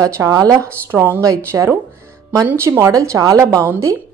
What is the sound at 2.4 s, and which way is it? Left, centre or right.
A woman's voice, right.